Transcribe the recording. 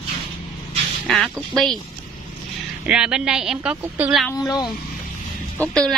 Đó, cúc bi. Rồi bên đây em có cúc tư long luôn. Cúc tư.